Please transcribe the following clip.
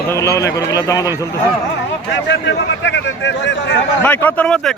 কথাগুলো বলে গরুগুলোর দামাদামি চলতেছে। ভাই, কতর মধ্যে?